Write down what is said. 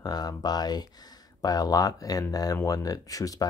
by a lot, and then when it shoots back